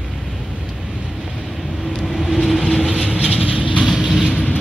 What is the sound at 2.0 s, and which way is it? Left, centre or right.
Vehicle, centre.